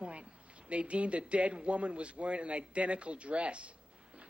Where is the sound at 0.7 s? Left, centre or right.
Right.